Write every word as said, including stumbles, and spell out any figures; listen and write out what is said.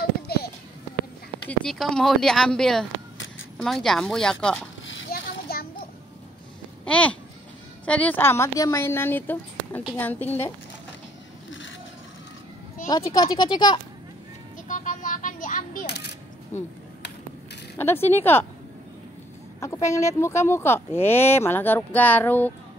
Gede. Si Ciko mau diambil. Emang jambu ya kok? Ya, kamu jambu. Eh, serius amat dia mainan itu. Anting-anting deh. Kok, Ciko, Ciko, Ciko. Ciko, kamu akan diambil. Hmm. Hadap sini kok. Aku pengen lihat mukamu kok. Eh, malah garuk-garuk.